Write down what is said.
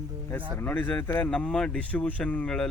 Yes sir, ನೋಡಿ ಸ್ನೇಹಿತರೆ, ನಮ್ಮ ಡಿಸ್ಟ್ರಿಬ್ಯೂಷನ್ಗಳಲ್ಲಿ.